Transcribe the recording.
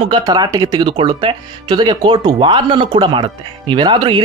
ತರಾಟೆಗೆ ತೆಗೆದುಕೊಳ್ಳುತ್ತೆ. ಜೊತೆಗೆ court warn ಅನ್ನು ಕೂಡ ಮಾಡುತ್ತೆ. ನೀವೇನಾದ್ರೂ ಈ